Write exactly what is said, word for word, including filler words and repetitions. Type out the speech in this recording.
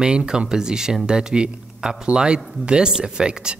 Main composition that we applied this effect.